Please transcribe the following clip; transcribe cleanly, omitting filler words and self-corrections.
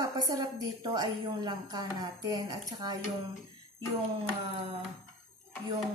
Pasarap dito ay yung langka natin at saka yung